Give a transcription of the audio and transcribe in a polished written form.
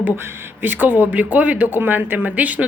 Військово-облікові документи, медичну.